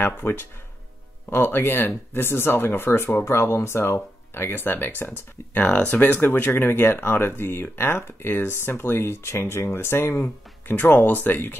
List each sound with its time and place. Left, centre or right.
0.0 s speech: left